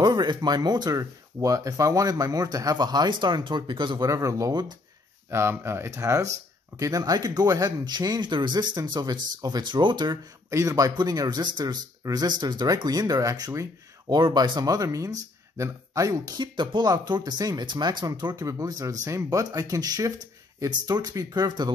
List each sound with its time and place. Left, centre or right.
0.0 s speech: right
4.0 s speech: right
5.3 s speech: right
8.3 s speech: right
10.5 s speech: right
11.0 s speech: right
14.1 s speech: right
14.7 s speech: right
16.3 s speech: right
18.5 s speech: right
21.5 s speech: right